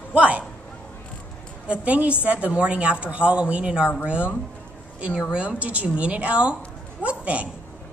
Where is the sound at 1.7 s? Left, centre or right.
Right.